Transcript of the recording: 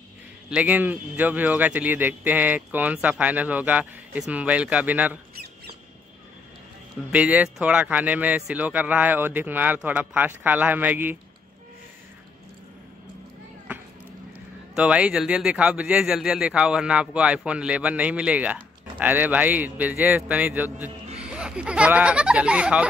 लेकिन जो भी होगा चलिए देखते हैं कौन सा फाइनल होगा इस मोबाइल का विनर। ब्रजेश थोड़ा खाने में स्लो कर रहा है और दिखमार थोड़ा फास्ट खा रहा है मैगी। तो भाई जल्दी जल्दी खाओ ब्रजेश, जल्दी जल्दी खाओ, वरना आपको आईफोन 11 नहीं मिलेगा। अरे भाई ब्रजेश तनी थोड़ा जल्दी खाओ।